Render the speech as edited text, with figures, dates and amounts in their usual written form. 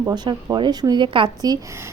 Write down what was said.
বসার পরে শুনি যে কাচ্চি।